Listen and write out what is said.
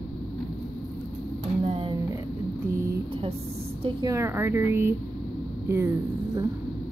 And then the testicular artery is